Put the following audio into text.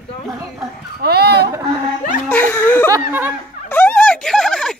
Oh. Oh my God!